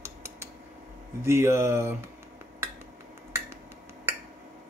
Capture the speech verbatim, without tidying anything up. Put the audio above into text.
The uh,